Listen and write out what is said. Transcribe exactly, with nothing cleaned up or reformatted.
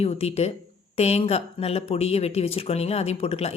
ஊற்றிட்டு தேங்காய் நல்லா பொடியை வெட்டி வச்சுருக்கோம் இல்லைங்களா, அதையும் போட்டுக்கலாம்.